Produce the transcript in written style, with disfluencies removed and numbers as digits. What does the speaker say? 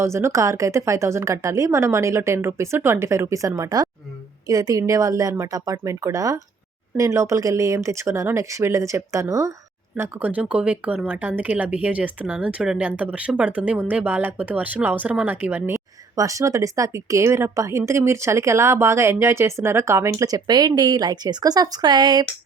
కార్కి అయితే 5000 కట్టాలి. మన మనీలో 10 రూపీస్, 25 రూపీస్ అనమాట. ఇదైతే ఇండియా వాళ్ళదే అనమాట అపార్ట్మెంట్ కూడా. నేను లోపలికి వెళ్ళి ఏం తెచ్చుకున్నానో నెక్స్ట్ వీడియోలో అయితే చెప్తాను. నాకు కొంచెం కొవ్వు ఎక్కువ అనమాట, అందుకే ఇలా బిహేవ్ చేస్తున్నాను. చూడండి అంత వర్షం పడుతుంది, ముందే బాగాలేకపోతే వర్షంలో అవసరమా నాకు ఇవన్నీ? వర్షంలో తడిస్తే ఆ కిక్కే వేరప్ప. ఇంతకీ మీరు చలికి ఎలా బాగా ఎంజాయ్ చేస్తున్నారో కామెంట్లో చెప్పేయండి. లైక్ చేసుకో, సబ్స్క్రైబ్.